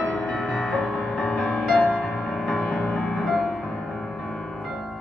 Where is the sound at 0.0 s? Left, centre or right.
Left.